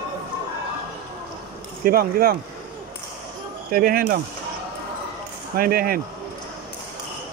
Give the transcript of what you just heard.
Okay bang, okay bang. Cari backhand bang. Main backhand.